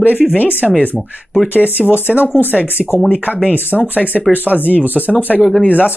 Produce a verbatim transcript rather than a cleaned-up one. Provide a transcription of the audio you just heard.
Sobrevivência mesmo. Porque se você não consegue se comunicar bem, se você não consegue ser persuasivo, se você não consegue organizar